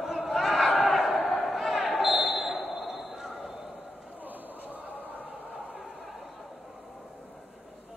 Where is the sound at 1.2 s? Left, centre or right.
Centre.